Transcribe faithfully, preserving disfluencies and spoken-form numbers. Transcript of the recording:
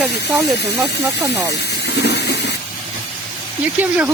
Завітали до нас на канал. Як я вже